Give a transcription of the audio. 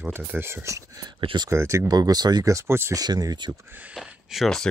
Вот это я все, что хочу сказать. И благослови Господь священный YouTube. Еще раз.